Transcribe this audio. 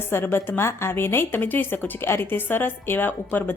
શરબતમાં આવે નહીં. તમે જોઈ શકો છો કે આ રીતે સરસ એવા ઉપર.